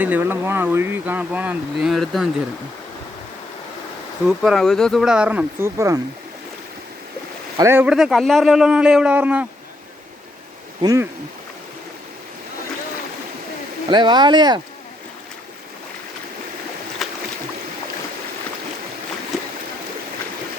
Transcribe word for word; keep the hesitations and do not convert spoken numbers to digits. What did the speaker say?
ഇല്ല, വെള്ളം പോണ ഒഴുകി കാണാൻ പോണ ഞാൻ എടുത്ത് കാണിച്ചു തരാം. സൂപ്പറാണ്. ഒരു ദിവസം ഇവിടെ വരണം, സൂപ്പറാണ്. അല്ലെ ഇവിടുത്തെ കല്ലാറിലുള്ള ഇവിടെ വരണ ഉൺ അല്ലേ വാളിയാ.